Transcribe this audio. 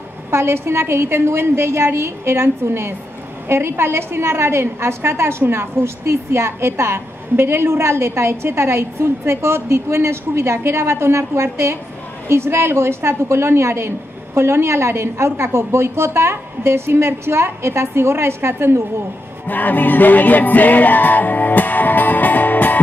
Palestinak egiten duen deiari erantzunez. Herri palestinarraren askatasuna, justizia eta bere lurralde eta etxetara itzultzeko dituen eskubideak erabat onartu arte, Israelgo estatu kolonialaren aurkako boikota, desinbertsioa eta zigorra eskatzen dugu. Amildegi etxera.